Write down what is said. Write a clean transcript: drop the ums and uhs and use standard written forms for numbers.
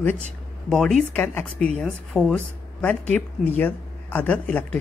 Which bodies can experience force when kept near other electric.